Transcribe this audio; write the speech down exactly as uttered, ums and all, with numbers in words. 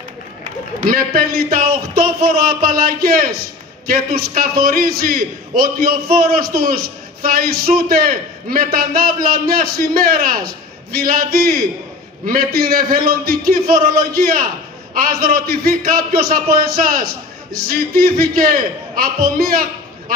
Με πενήντα οκτώ φοροαπαλλαγές και τους καθορίζει ότι ο φόρος τους θα ισούται με τα ναύλα μιας ημέρας, δηλαδή με την εθελοντική φορολογία. Ας ρωτηθεί κάποιος από εσάς, ζητήθηκε από μια